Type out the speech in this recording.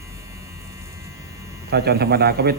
ถ้าจอนธรรมดาก็ไม่